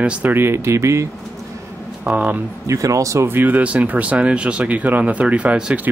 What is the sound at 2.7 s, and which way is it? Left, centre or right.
Speech, right.